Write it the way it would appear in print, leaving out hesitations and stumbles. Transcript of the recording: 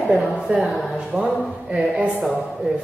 Ebben a felállásban ezt a